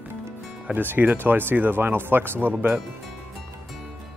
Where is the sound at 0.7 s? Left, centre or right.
Right.